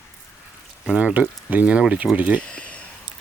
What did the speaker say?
അങ്ങോട്ട് ഇതിങ്ങനെ പിടിച്ച് പിടിച്ച്.